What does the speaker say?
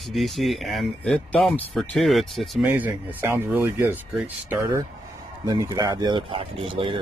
AC/DC, and it thumps for two. It's amazing. It sounds really good. It's a great starter. And then you could add the other packages later.